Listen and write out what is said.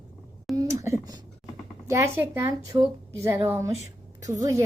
Gerçekten çok güzel olmuş. Tuzu.